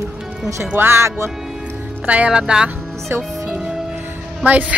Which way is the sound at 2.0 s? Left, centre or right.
Right.